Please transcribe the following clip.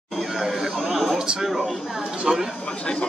On water or? Sorry?